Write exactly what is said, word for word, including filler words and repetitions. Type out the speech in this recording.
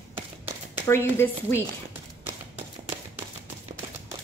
For you this week.